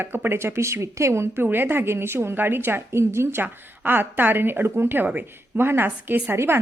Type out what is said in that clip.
कपड्याच्या पिशवीत ठेवून पिवळ्या धाग्याने शिवून गाडीच्या इंजिनच्या आत तारेने अडकून ठेवावे. वाहनास केसारी बांधावी.